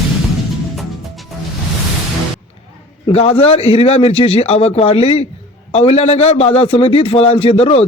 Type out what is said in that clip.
गाजर, हिरव्या मिरचीची आवक वाढली. अहिल्यानगर बाजार समितीत फळांची दररोज.